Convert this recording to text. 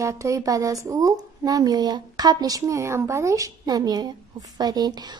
یکتایی بعد از او نمی‌آید. قبلش می‌آید اما بعدش نمی‌آید. آفرین.